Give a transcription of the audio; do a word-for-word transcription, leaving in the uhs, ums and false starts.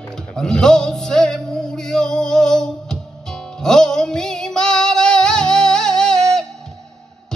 Cuando se murió oh, mi madre.